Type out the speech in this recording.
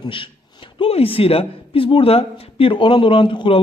Dolayısıyla biz burada bir oran orantı kuralı.